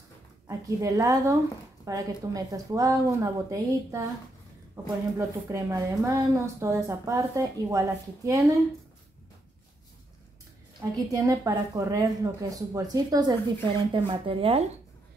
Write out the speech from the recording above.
Aquí de lado para que tú metas tu agua, una botellita o por ejemplo tu crema de manos, toda esa parte. Igual aquí tiene. Aquí tiene para correr lo que es sus bolsitos, es diferente material.